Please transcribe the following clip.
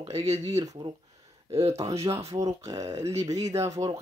اكادير، فرق طنجه، فرق اللي بعيدة، فرق.